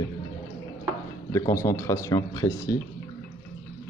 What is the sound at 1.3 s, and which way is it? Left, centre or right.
Speech, centre.